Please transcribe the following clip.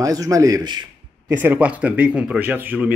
Mais os maleiros. Terceiro quarto também com um projeto de iluminação.